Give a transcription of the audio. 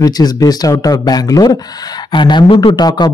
which is based out of Bangalore, and I'm going to talk